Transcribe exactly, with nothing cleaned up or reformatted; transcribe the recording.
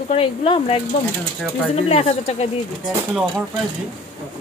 করে এগুলো আমরা একদম রিজনেবল এক হাজার টাকা দিয়ে দিচ্ছি। এটা অ্যাকচুয়ালি অফার প্রাইসই।